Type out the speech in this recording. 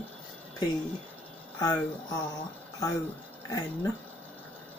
P O R O N.